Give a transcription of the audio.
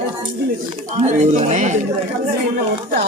ஊருனே.